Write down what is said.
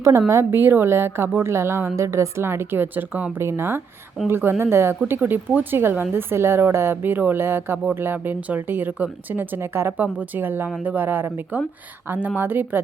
இப்போ நம்ம பீரோவில் கபோர்ட்லலாம் வந்து ட்ரெஸ்லாம் அடுக்கி வச்சுருக்கோம் அப்படின்னா உங்களுக்கு வந்து இந்த குட்டி குட்டி பூச்சிகள் வந்து சிலரோட பீரோவில் கபோர்டில் அப்படின்னு சொல்லிட்டு இருக்கும். சின்ன சின்ன கரப்பான்பூச்சிகள்லாம் வந்து வர ஆரம்பிக்கும். அந்த மாதிரி.